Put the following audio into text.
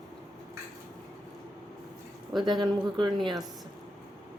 ওই দেখেন মুখে করে নিয়ে আসছে।